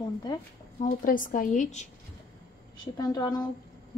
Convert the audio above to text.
Mă opresc aici și pentru a nu